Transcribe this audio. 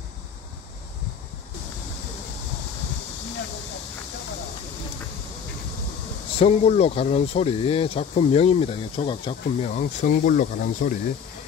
성불로 가르는 소리 작품명입니다. 이게 조각 작품명 성불로 가르는 소리.